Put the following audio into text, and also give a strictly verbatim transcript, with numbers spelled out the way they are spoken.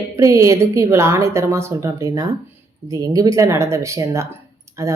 எப்படி எதுக்கு இவ்வளோ ஆணித்தரமாக சொல்கிறேன் அப்படின்னா, இது எங்கள் வீட்டில் நடந்த விஷயந்தான். அதாவது.